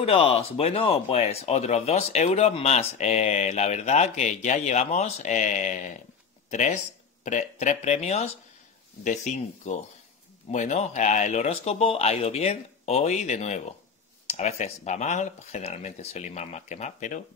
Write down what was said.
Euros. Bueno, pues otros 2 euros más. La verdad que ya llevamos tres premios de 5. Bueno, el horóscopo ha ido bien hoy de nuevo. A veces va mal, generalmente suele ir más, más que más, pero